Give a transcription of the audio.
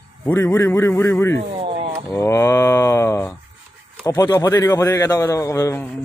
Buri buri buri buri buri. Wah. Kobot kobot ini, kobot ini ketok ketok.